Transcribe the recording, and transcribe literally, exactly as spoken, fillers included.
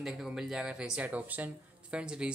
देखने को मिल जाएगा reset option. Friends.